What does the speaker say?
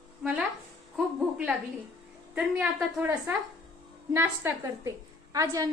मला खूप भूक लागली, तर मी आता थोडासा नाश्ता करते. आज.